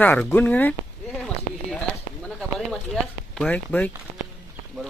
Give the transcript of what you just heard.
Argun ini. Mas Iyas, gimana kabarnya Mas Iyas? Baik, baik. Baru.